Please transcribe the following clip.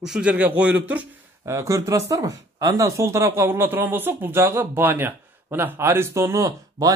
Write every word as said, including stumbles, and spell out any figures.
Ушул жерге коюлуптур. Көрүп турасыздарбы? Андан сол тарапка бурула турган болсок, бул жагы баня. Мына Аристону.